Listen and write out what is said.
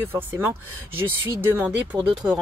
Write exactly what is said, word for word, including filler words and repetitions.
Forcément, je suis demandée pour d'autres.